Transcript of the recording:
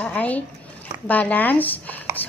Ay balance. So,